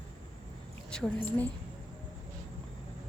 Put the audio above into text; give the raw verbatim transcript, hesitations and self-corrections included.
చూడండి.